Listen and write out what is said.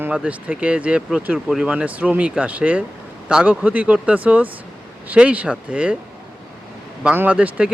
বাংলাদেশ থেকে যে প্রচুর পরিমাণে শ্রমিক আসে তাগো ক্ষতি করতেছোস, সেই সাথে বাংলাদেশ থেকে।